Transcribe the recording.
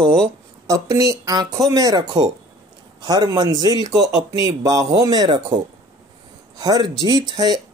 अपनी आंखों में रखो, हर मंजिल को अपनी बाहों में रखो। हर जीत है।